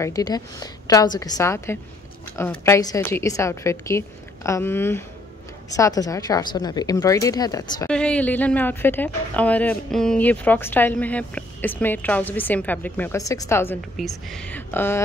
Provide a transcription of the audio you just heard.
है, ट्राउज़र के साथ है। प्राइस है जी इस आउटफिट की 7,490, एम्ब्रॉयडर्ड है, that's why. जो है ये लीलन में आउटफिट है और ये फ्रॉक स्टाइल में है। इसमें ट्राउज़र भी सेम फैब्रिक में होगा, 6,000 रुपीज़।